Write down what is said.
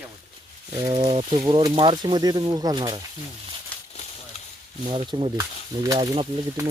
February मार्चमध्ये तुम्ही ऊस घालणार आहे. मार्चमध्ये म्हणजे अजून आपल्याला किती?